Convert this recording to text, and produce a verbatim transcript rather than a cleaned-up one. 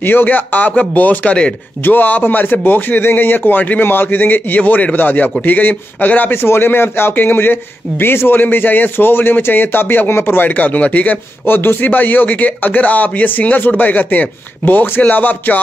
ये हो गया आपका बॉक्स का रेट, जो आप हमारे से बॉक्स खरीदेंगे या क्वांटिटी में माल खरीदेंगे, ये वो रेट बता दिया आपको, ठीक है जी। अगर आप इस वॉल्यूम में आप कहेंगे मुझे बीस वॉल्यूम भी चाहिए, सौ वॉल्यूम में चाहिए, तब भी आपको मैं प्रोवाइड कर दूंगा, ठीक है। और दूसरी बात ये होगी कि अगर आप ये single suit bye करते हैं, बॉक्स के अलावा आप चार।